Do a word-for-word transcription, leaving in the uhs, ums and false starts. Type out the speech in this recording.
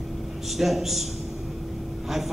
Steps. High